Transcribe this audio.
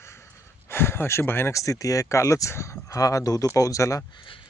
अशी भयानक स्थिती आहे. कालच हा धोधो पाऊस झाला.